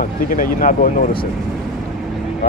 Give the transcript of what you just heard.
Thinking that you're not going to notice it.